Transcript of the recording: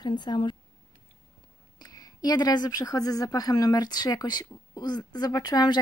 Kręcałam. I od razu przechodzę z zapachem numer 3. Jakoś zobaczyłam, że